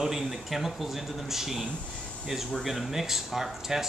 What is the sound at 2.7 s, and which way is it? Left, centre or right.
Speech, centre.